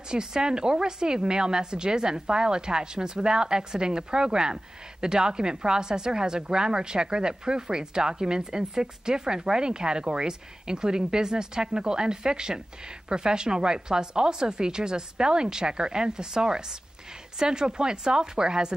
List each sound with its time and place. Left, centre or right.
0.1 s a woman's voice: right